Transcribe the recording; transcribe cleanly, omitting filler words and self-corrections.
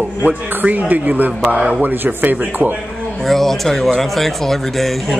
What creed do you live by, or what is your favorite quote? Well, I'll tell you what, I'm thankful every day.